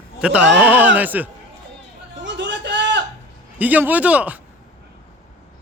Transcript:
됐다. Nice. 동원 돌았다. 이견 보여줘.